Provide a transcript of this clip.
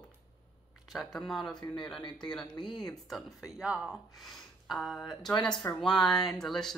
Check them out if you need any theater needs done for y'all. Join us for wine, delicious.